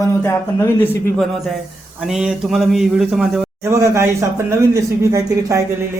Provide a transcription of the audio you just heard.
बनवत आहे, आपण नवीन रेसिपी बनवत आहे आणि तुम्हाला मी व्हिडिओच्या माध्यमातून, हे बघा गाईस, आपण नवीन रेसिपी काहीतरी ट्राय केलेली.